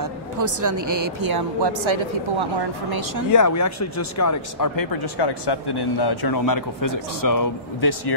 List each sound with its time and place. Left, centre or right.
0.0 s speech: right
3.3 s speech: left